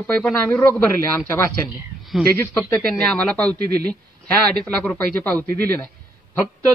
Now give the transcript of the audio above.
रुपये पण आम्ही रोख भरले आमच्या भाच्यांनी, त्याचीच फक्त त्यांनी आम्हाला पावती दिली. ह्या 2.5 लाख रुपयाची पावती दिली नाही. फक्त.